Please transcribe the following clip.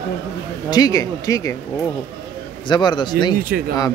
ठीक है, ठीक है। ओहो ज़बरदस्त। नहीं नीचे। हाँ।